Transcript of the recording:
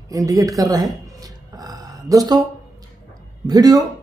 Indicate कर रहा है। दोस्तों, वीडियो।